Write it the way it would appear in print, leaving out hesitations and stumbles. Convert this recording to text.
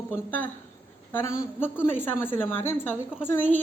Pupunta. Parang, wag ko na isama sila Mariam. Sabi ko kasi nahihiya.